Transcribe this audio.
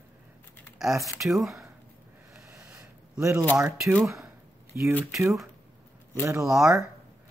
F2, little r2, U2, little r,